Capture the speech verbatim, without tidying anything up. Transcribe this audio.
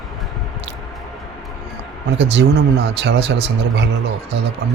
మనకు జీవనమున చాలా చాలా సందర్భాలలో దాదాపు.